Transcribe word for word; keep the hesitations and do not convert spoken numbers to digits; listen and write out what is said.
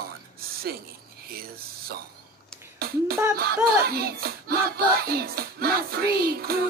On singing his song. My buttons, my buttons, my three.